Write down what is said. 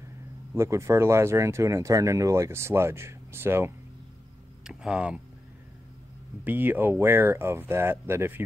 liquid fertilizer into it, and it turned into like a sludge. So be aware of that, that if you